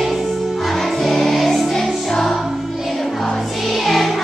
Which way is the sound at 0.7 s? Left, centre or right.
Centre.